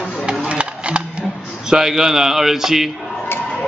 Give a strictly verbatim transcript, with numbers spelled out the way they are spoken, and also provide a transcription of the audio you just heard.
帅哥男二十七。